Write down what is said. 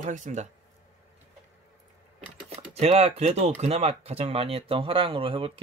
하겠습니다. 제가 그래도 그나마 가장 많이 했던 화랑으로 해볼게요.